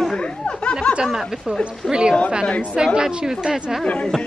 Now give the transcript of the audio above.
Never done that before. It's brilliant fun. I'm so glad she was there to help.